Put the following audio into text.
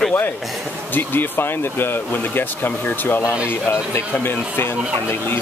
Away. Do you find that when the guests come here to Aulani, they come in thin and they leave